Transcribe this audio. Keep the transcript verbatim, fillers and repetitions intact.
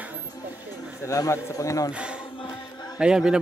Salamat sa Panginoon. Ayan, binab-